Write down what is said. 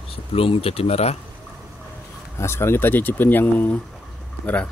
Sebelum jadi merah. Nah, sekarang kita cicipin yang merah.